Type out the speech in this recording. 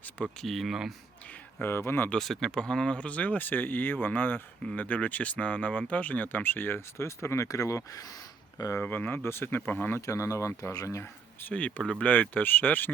Спокійно. Вона досить непогано нагрузилася, і вона, не дивлячись на навантаження, там ще є з тої сторони крило, вона досить непогано тягне навантаження. Все, її полюбляють теж шершні.